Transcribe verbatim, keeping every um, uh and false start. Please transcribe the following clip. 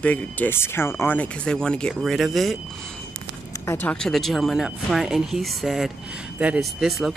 Big discount on it because they want to get rid of it. I talked to the gentleman up front and he said that it's this location.